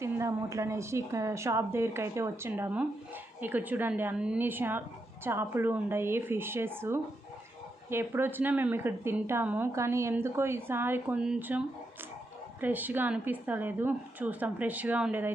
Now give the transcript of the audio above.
తిందాము అట్లా అనేసి ఇక్కడ షాప్ దగ్గరికి అయితే వచ్చిండాము. ఇక్కడ చూడండి, అన్ని చేపలు ఉన్నాయి, ఫిషెస్. ఎప్పుడు వచ్చినా మేము ఇక్కడ తింటాము, కానీ ఎందుకో ఈసారి కొంచెం ఫ్రెష్గా అనిపిస్తలేదు. చూస్తాం ఫ్రెష్గా ఉండేది.